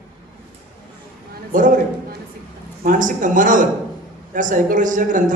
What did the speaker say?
बरोबर आहे, मानसिकता, मनावर. त्या सायकोलॉजीच्या ग्रंथा.